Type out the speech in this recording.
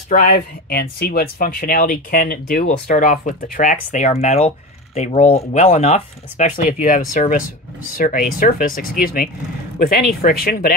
Drive and see what its functionality can do. We'll start off with the tracks. They are metal. They roll well enough, especially if you have a surface, with any friction. But